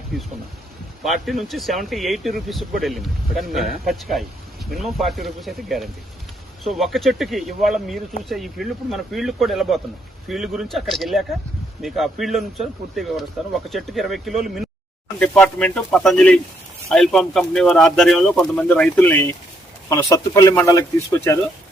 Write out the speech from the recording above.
తీసుకున్నాం. 40 నుంచి 70, 80 రూపీస్ కూడా వెళ్ళింది. కానీ పచ్చికాయ మినిమం 40 రూపీస్ అయితే గ్యారంటీ. సో ఒక చెట్టుకి ఇవాళ మీరు చూసే ఈ ఫీల్డ్, ఇప్పుడు మన ఫీల్డ్ కూడా వెళ్ళబోతున్నాం. ఫీల్డ్ గురించి అక్కడికి వెళ్ళాక మీకు ఆ ఫీల్డ్ లో నుంచి పూర్తిగా వివరిస్తాను. ఒక చెట్టుకి 20 కిలోలు minimum. Department Patanjali oil palm company వారి ఆధ్వర్యంలో కొంతమంది రైతుల్ని మన సత్తుపల్లి మండలానికి తీసుకొచ్చారు.